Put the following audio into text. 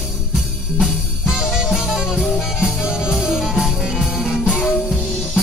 (no speech)